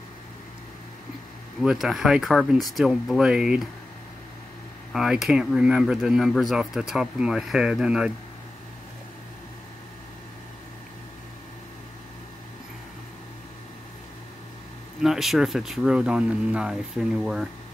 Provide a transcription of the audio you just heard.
With a high carbon steel blade. I can't remember the numbers off the top of my head, and I'm not sure if it's wrote on the knife anywhere.